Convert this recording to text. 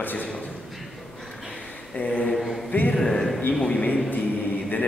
Qualsiasi cosa. Per i movimenti delle